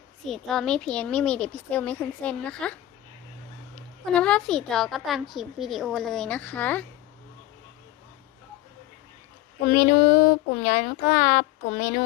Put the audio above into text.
สีจอไม่เพี้ยนไม่มีดิพิเซลไม่ขึ้นเส้นนะคะ คุณภาพสีจอก็ตามคลิปวิดีโอเลยนะคะ ปุ่มเมนู ปุ่มย้อนกลับ ปุ่มเมนู